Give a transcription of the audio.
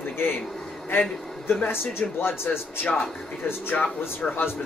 The game. And the message in blood says Jock, because Jock was her husband.